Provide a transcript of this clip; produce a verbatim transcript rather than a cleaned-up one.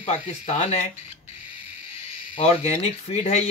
पाकिस्तान है, organic feed है ये।